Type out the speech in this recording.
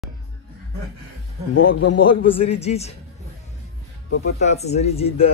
Мог бы зарядить. Попытаться зарядить, да.